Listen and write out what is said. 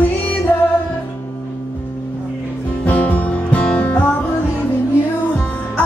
Leader. I believe in you.